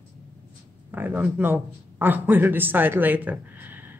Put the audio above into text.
I don't know. I will decide later.